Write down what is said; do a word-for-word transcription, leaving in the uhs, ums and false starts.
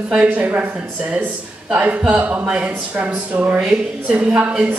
Photo references that I've put on my Instagram story. So if you have Instagram